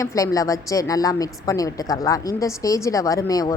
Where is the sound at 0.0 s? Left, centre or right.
Centre.